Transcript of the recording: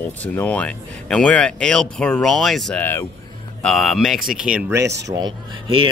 Tonight, and we're at El Paraiso Mexican restaurant here.